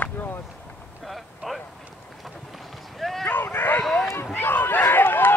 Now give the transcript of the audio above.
You're on. Go, Nate! Go, Nate!